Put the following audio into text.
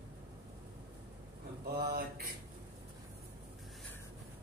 I'm back.